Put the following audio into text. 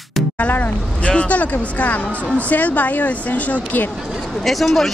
Regalaron. Justo lo que buscábamos, un Cell Bio Essential Kit. Es un bolsito.